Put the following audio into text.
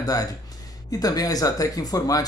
E também a Isatec Informática.